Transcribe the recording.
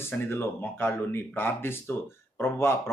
సన్నిధిలో మోకాళ్ళుని ప్రార్థిస్తూ, ప్రభువా.